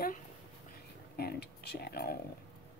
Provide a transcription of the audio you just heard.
And channel.